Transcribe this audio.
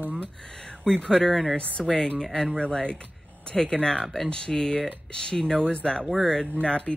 We put her in her swing and we're like, take a nap. And she knows that word, nappy.